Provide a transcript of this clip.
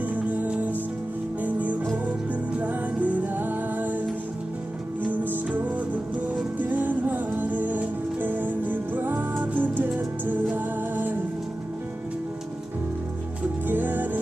Sinners, and you opened blinded eyes. You restored the brokenhearted, and you brought the dead to life. Forgetting.